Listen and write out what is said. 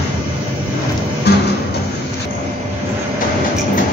(no speech)